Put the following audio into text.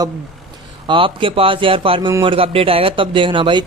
आपके पास यार farming mode का अपडेट आएगा तब देखना भाई।